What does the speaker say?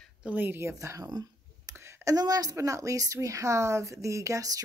The lady of the home. And then last but not least, we have the guest